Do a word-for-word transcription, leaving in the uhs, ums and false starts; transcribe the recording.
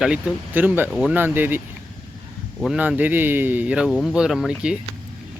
கழித்தும் திரும்ப ஒன்றாந்தேதி ஒன்றாந்தேதி இரவு ஒம்போதரை மணிக்கு.